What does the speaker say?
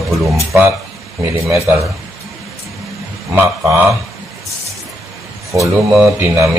24 mm, maka volume dinamis.